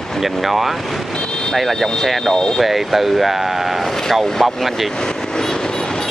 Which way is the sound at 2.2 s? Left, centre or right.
Left.